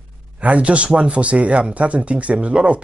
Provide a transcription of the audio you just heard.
A jɔs want fɔ se, satin tin dɛn, a lot of